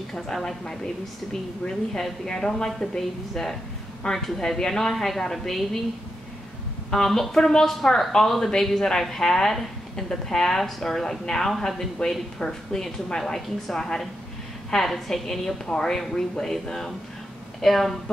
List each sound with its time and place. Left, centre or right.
0.1 s a woman's voice: centre
2.2 s a woman's voice: centre
6.9 s a woman's voice: centre